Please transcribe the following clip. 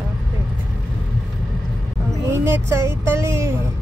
Ang init sa Italy.